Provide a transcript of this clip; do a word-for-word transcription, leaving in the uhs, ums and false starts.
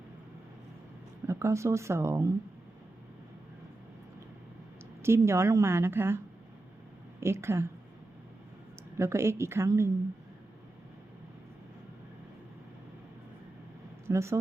แล้วก็โซ่สอง จิ้มย้อนลงมานะคะ X ค่ะ แล้วก็ X อีกครั้งหนึ่ง แล้วโซ่